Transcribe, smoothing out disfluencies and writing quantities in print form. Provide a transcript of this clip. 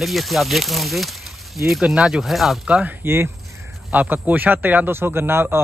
जैसे आप देख रहे होंगे ये गन्ना जो है आपका, ये आपका कोसा 13200 गन्ना।